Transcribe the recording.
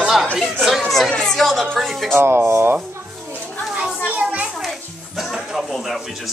So you can see all the pretty pictures. Aww. I see a leopard. A couple that we just.